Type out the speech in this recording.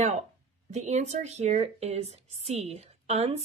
Now, the answer here is C,